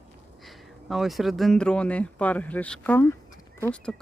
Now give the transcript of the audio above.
А ось рододендрони парк Гришка. Тут просто.